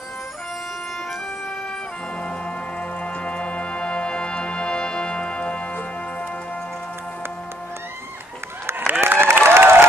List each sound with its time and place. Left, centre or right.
3.0 s music: left
8.6 s applause: right